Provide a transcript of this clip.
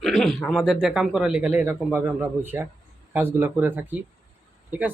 আমাদের দিয়ে কাম করালে গেলে এরকমভাবে আমরা বসে কাজগুলো করে থাকি, ঠিক আছে।